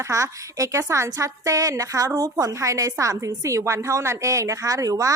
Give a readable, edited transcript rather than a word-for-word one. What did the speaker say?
นะคะ เอกสารชัดเจนนะคะ รู้ผลภายใน 3-4 วันเท่านั้นเองนะคะ หรือว่า